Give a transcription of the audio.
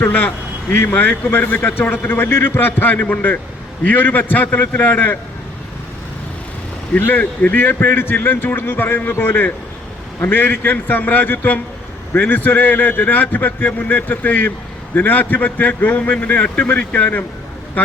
ഈ മയക്കുമരുന്ന് കച്ചവടത്തിന് വലിയൊരു പ്രാധാന്യമുണ്ട്. ഈ ഒരു പശ്ചാത്തലത്തിലാണ് എലിയെ പേടിച്ച് ഇല്ലം ചൂടുന്നു പറയുന്നത് പോലെ അമേരിക്കൻ സാമ്രാജ്യത്വം വെനിസ്വേലയിലെ ജനാധിപത്യ മുന്നേറ്റത്തെയും ജനാധിപത്യ ഗവൺമെന്റിനെ അട്ടിമറിക്കാനും.